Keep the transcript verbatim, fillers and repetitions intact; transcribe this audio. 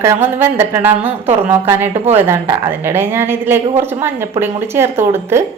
കിഴങ്ങൊന്ന് വെന്തിട്ടുണ്ടെന്ന് തുറന്നു നോക്കാനായിട്ട് പോയതാണ് കേട്ടോ. അതിന്റെ ഇടയിൽ ഞാൻ ഇതിലേക്ക് കുറച്ച് മഞ്ഞപ്പൊടിയും കൂടി ചേർത്ത് കൊടുത്ത്.